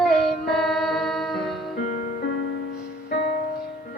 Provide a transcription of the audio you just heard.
ยมา